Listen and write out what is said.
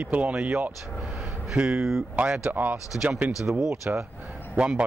People on a yacht who I had to ask to jump into the water one by